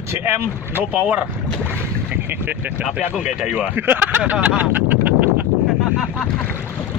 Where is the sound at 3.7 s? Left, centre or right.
Right.